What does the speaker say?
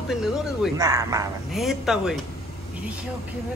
Tenedores, güey. Nah, mames. Neta, güey. Y dije, oh, qué verga.